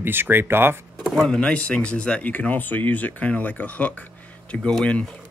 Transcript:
Be scraped off. One of the nice things is that you can also use it kind of like a hook to go in.